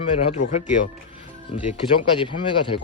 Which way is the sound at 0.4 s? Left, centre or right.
Left.